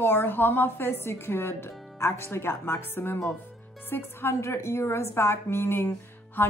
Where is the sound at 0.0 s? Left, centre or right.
Left.